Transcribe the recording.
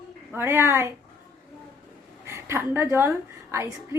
ঘরে আয়। ঠান্ডা জল, আইসক্রিম।